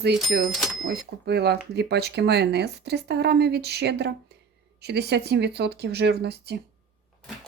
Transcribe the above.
Позицію ось купила дві пачки майонез 300 грамів від Щедра, 67% жирності.